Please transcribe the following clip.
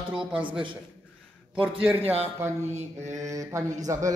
Pan Zbyszek. Portiernia pani Izabela.